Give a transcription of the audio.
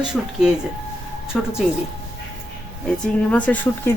শুটকি, এই যে ছোট চিংড়ি, এই চিংড়ি মাছের শুটকি।